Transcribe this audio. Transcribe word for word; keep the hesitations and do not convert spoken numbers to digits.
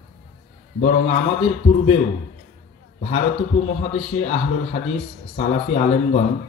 বরং আমাদের পূর্বেও ভারত উপমহাদেশে আহলুল হাদিস সালাফি আলেমগণ।